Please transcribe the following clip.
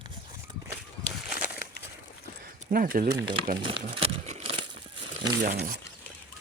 น่าจะรุ่นเดียวกันนะ ไม่ยัง